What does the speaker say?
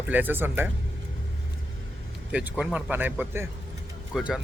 Places ఉంటాయి, తెచ్చుకొని మన పని అయిపోతే కూర్చొని.